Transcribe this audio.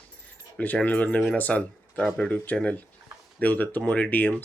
आपल्या चॅनलवर नवीन असाल तर आपल्या YouTube channel Devdatt More DM.